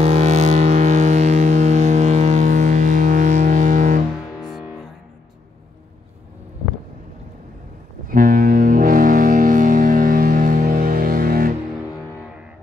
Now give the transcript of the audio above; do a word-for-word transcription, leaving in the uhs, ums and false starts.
Behind it.